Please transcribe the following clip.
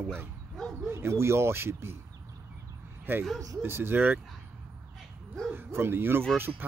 Way. And we all should be. Hey, this is Eric from the Universal.